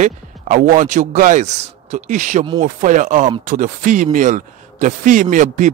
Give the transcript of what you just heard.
I want you guys to issue more firearm to the female people.